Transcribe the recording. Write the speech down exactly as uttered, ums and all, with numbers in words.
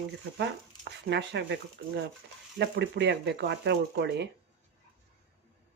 ನಿಮಗೆ ಸ್ವಲ್ಪ ಸ್ಮ್ಯಾಶ್ ಆಗಬೇಕು, ಇಲ್ಲ ಪುಡಿ ಪುಡಿ ಆಗಬೇಕು, ಆ ಥರ ಹುರ್ಕೊಳ್ಳಿ.